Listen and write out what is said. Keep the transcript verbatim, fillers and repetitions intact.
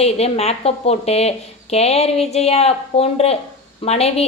செய்து மேக்கப் போட்டு K R Vijaya போன்று மனைவி.